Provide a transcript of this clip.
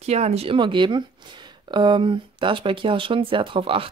Kira nicht immer geben. Da ich bei Kira schon sehr darauf achte,